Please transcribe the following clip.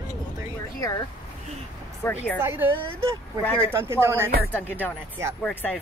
We're here. We're here. Excited. We're here at Dunkin' Donuts. We're here at Dunkin' Donuts. Yeah. We're excited.